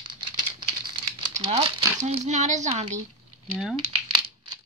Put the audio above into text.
Nope, this one's not a zombie. No?